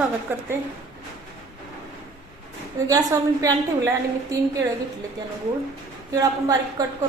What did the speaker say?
स्वागत करते. गॅसवर मी पॅन ठेवला आहे आणि मी 3 केळं घेतले त्यानं गूळ. केळं आपण बारीक कट करून.